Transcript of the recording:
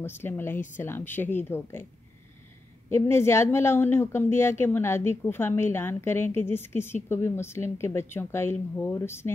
मुस्लिम अलैहिस्सलाम शहीद हो गए। इब्न ज़ियाद मलाऊन ने हुक्म दिया कि मुनादी कूफ़ा में ऐलान करें कि जिस किसी को भी मुस्लिम के बच्चों का इल्म हो और उसने।